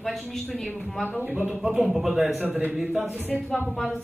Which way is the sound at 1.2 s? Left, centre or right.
Right.